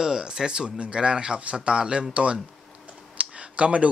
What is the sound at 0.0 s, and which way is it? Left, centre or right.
Speech, centre.